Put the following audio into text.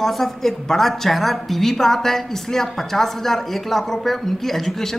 Of एक बड़ा चेहरा टीवी पे आता है, इसलिए आप 50,000 1 लाख रुपए उनकी एजुकेशन।